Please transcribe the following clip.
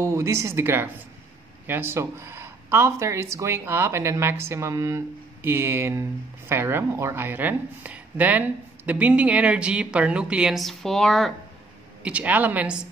This is the graph. Yeah, so after it's going up and then maximum in ferrum or iron, then the binding energy per nucleons for each elements